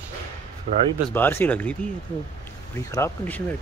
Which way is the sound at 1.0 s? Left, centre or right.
Centre.